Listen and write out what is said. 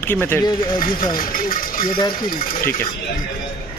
की मेथड? ये जी सर, ये डैर की। ठीक है।